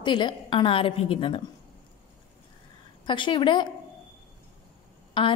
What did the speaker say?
10 ആണ് ആരംഭിക്കുന്നത്. പക്ഷേ ഇവിടെ.